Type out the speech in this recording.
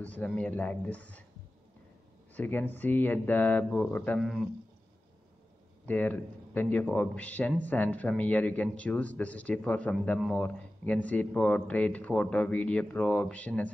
From here like this. So you can see at the bottom there are plenty of options, and from here you can choose the 64 from the more. You can see portrait, photo, video, pro option, etc.